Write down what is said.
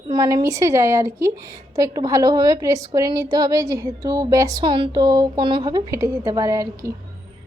মানে মিশে যায় আর কি। তো একটু ভালোভাবে প্রেস করে নিতে হবে, যেহেতু বেসন তো কোনোভাবে ফেটে যেতে পারে আর কি।